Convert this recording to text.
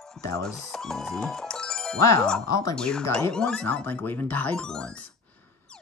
That was easy. Wow, I don't think we even got hit once, and I don't think we even died once.